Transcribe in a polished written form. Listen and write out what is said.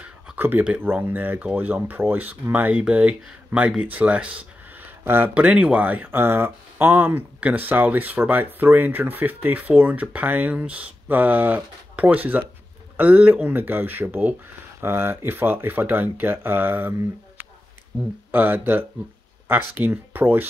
I could be a bit wrong there, guys, on price. Maybe it's less. But anyway, I'm going to sell this for about 350, 400 pounds. Price is a little negotiable if I don't get the asking price.